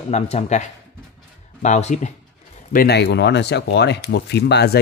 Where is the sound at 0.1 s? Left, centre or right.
Left.